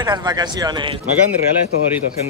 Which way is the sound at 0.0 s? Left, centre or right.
Centre.